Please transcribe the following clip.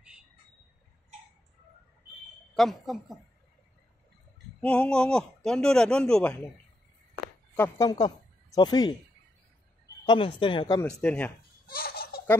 Come, come, come. Ngo, ngo, ngo. Don't do that, don't do that. Come, come, come. Sophie. Come and stand here, come and stand here. Come.